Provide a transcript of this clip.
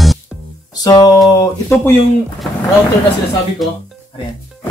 So, ito po yung router na sinasabi ko. Ayan.